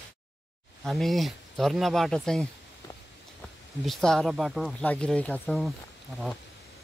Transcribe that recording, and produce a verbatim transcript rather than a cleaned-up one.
हामी झरनाबाट चाहिँ बिस्तारो बाटो लागिरहेका छौँ र।